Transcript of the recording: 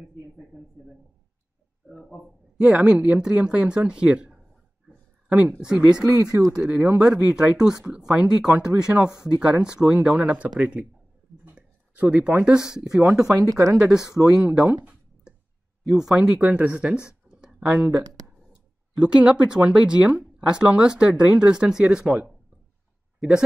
M3, M5, M7 of Yeah, I mean M3, M5, M7 here. I mean, see, basically if you remember, we try to find the contribution of the currents flowing down and up separately. So the point is, if you want to find the current that is flowing down, you find the equivalent resistance, and looking up it's 1 by GM as long as the drain resistance here is small. It doesn't